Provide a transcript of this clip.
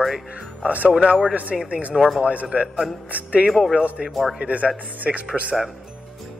So now we're just seeing things normalize a bit. A stable real estate market is at 6%.